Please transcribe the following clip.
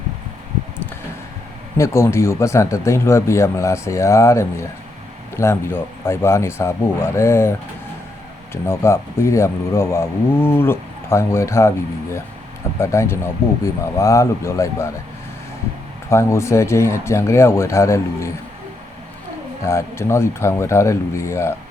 နှစ်ကုန်ထိကိုပိုက်ဆံတသိန်းလွှဲပေးရမလားဆရာတဲ့မေးလှမ်းပြီးတော့ Viber နေစာပို့ပါတယ်ကျွန်တော်ကပေးရမလို့တော့ပါဘူးလို့ထွိုင်ဝယ်ထားပြီးပြီပဲအပတ်တိုင်းကျွန်တော်ပို့ပေးမှာပါလို့ပြောလိုက်ပါတယ်ထွိုင်ကို10ချိန်အကြံကလေးကဝယ်ထားတဲ့လူတွေဒါကျွန်တော်ဆီထွိုင်ဝယ်ထားတဲ့လူတွေက။